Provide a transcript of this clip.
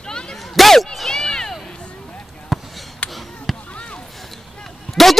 Go! Go.